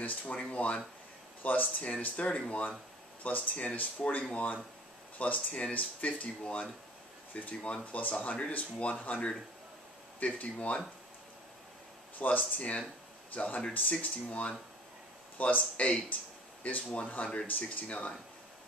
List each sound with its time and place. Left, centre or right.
0.0 s speech: left
1.4 s speech: left
5.2 s speech: left
12.2 s speech: left